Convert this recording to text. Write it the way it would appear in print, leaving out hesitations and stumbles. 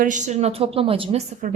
Karıştırdığımda toplam hacimle 0.